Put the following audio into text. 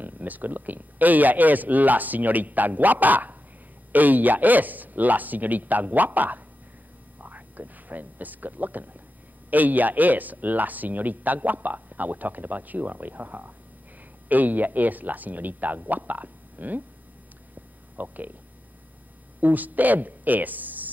Miss Good Looking. Ella es la señorita guapa. Ella es la señorita guapa. Our good friend, Miss Good Looking. Ella es la señorita guapa. We're talking about you, aren't we? Haha. Ella es la señorita guapa. Ok. Usted es.